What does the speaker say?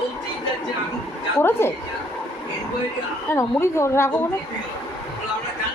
করেছে? না, মুড়ি রাখো না।